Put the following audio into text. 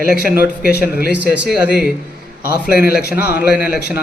Election notification release చేసి అది offline ఎలక్షనా, online ఎలక్షనా.